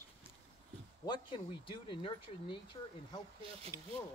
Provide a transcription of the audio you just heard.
What can we do to nurture nature and help care for the world?